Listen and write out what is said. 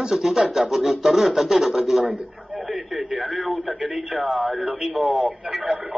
Está intacta, porque el torneo está entero prácticamente. Sí, a mí me gusta que el hincha el domingo.